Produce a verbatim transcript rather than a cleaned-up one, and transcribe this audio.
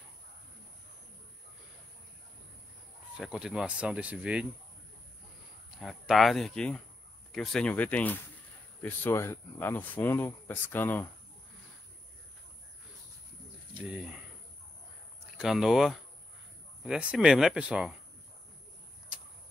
Essa é a continuação desse vídeo. À tarde aqui, porque vocês não vê, tem pessoas lá no fundo pescando de canoa. Mas é assim mesmo, né, pessoal?